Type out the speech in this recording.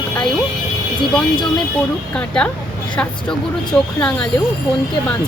আয়ু, জীবন জমে পড়ুক কাঁটা, শাস্ত্রগুরু চোখ রাঙালেও বোনকে।